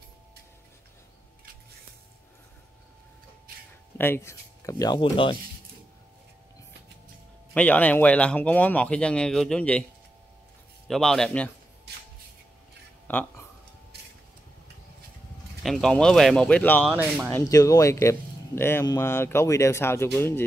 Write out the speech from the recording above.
Đây cặp giỏ full đôi. Mấy giỏ này em quay là không có mối mọt hết trơn nghe cô chú anh chị. Giỏ bao đẹp nha. Đó. Em còn mới về một ít lo ở đây mà em chưa có quay kịp, để em có video sau cho cô chú anh chị.